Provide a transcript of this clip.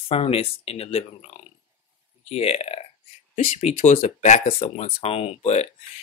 Furnace in the living room. Yeah. This should be towards the back of someone's home, but